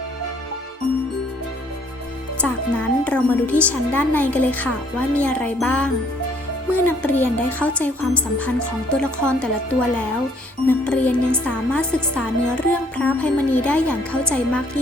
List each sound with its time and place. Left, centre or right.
2.4 s speech: centre